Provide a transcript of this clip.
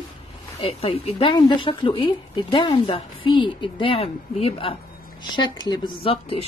طيب الداعم ده شكله إيه؟ الداعم ده في الداعم بيبقى شكل بالظبط.